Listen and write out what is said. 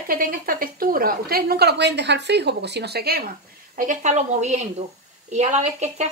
Que tenga esta textura, ustedes nunca lo pueden dejar fijo porque si no se quema. Hay que estarlo moviendo. Y a la vez que esté